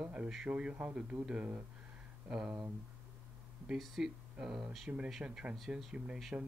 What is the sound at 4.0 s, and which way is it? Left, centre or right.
Speech, centre.